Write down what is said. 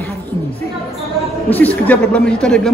Hari ini. Mesti sekejap berapa lama kita ada bilang.